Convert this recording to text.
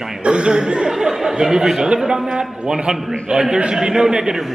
Giant lizard. The movie delivered on that, 100. Like, there should be no negative.